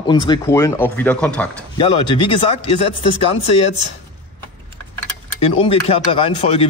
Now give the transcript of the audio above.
Unsere Kohlen auch wieder Kontakt. Ja Leute, wie gesagt, ihr setzt das Ganze jetzt in umgekehrter Reihenfolge